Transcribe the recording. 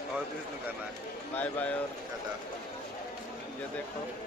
और कुछ नहीं करना है। Bye bye. और टाटा। ये देखो।